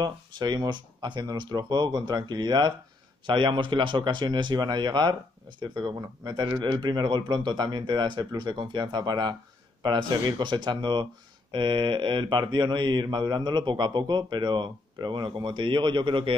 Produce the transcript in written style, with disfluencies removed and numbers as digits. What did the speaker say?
Seguimos haciendo nuestro juego con tranquilidad. Sabíamos que las ocasiones iban a llegar. Es cierto que, bueno, meter el primer gol pronto también te da ese plus de confianza para seguir cosechando el partido, ¿no? Y ir madurándolo poco a poco. Pero bueno, como te digo, yo creo que